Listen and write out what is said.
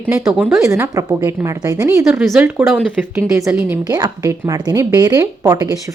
ತೊಗೊಂಡು ಇದನ್ನು ಪ್ರಪೋಗೇಟ್ ಮಾಡ್ತಾ ಇದ್ದೀನಿ. ಇದ್ರ ರಿಸಲ್ಟ್ ಕೂಡ ಒಂದು 15 ಡೇಸಲ್ಲಿ ನಿಮಗೆ ಅಪ್ಡೇಟ್ ಮಾಡ್ತೀನಿ. ಬೇರೆ ಪಾಟ್ಗೆ ಶಿಫ್ಟ್.